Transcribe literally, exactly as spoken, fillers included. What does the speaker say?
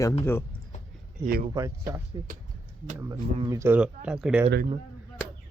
સમજો એ ઊભા છે ને અમારી મમ્મી તો ટાકડે રહીને.